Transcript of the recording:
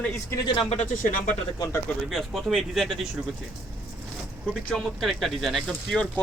স্ক্রিনে যে নাম্বারটা আছে সেই নাম্বারটাতে কন্ট্যাক্ট করবেন। ভিউয়ার্স, প্রথমে এই ডিজাইনটা দিয়ে শুরু করছি। খুবই চমৎকার একটা ডিজাইন, একদম পিওর।